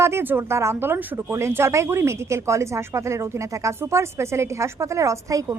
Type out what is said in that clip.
জোরদার আন্দোলন শুরু করলেন জলপাইগুড়ি মেডিকেল কলেজ হাসপাতালের অধীনে থাকা সুপার স্পেশালিটি হাসপাতালের অস্থায়ী।